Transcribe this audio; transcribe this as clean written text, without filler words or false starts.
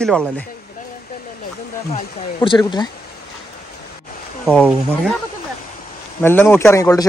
വെള്ളല്ലേ? കുടിച്ചെടി കുട്ടിനെ. ഓ മറിയ, മെല്ലെ നോക്കി ഇറങ്ങിക്കോട്ടെ.